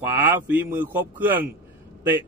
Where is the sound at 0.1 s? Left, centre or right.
Centre.